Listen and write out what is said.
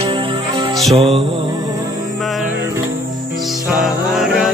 정말로 사랑.